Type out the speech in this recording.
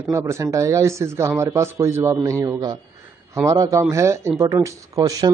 कितना परसेंट आएगा, इस चीज़ का हमारे पास कोई जवाब नहीं होगा। हमारा काम है इम्पोर्टेंट क्वेश्चन।